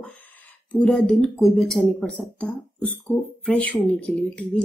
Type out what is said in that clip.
पूरा दिन कोई बच्चा नहीं पढ़ सकता, उसको फ्रेश होने के लिए टीवी।